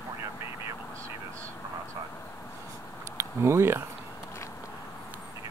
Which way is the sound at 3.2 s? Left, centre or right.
Right.